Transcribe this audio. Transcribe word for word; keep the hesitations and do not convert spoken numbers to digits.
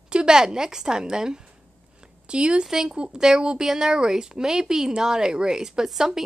Too bad. Next time, then. Do you think there will be another race? Maybe not a race, but something.